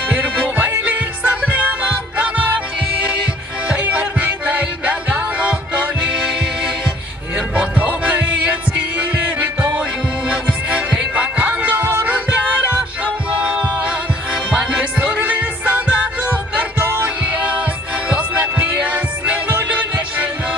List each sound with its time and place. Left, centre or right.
0.1 s music: right
3.6 s music: right
7.3 s music: right
16.8 s music: right
17.2 s music: right